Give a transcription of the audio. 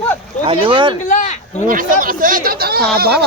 खालीवर. बाबा.